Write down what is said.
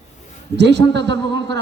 যেই সন্তান জন্মগ্রহণ করে।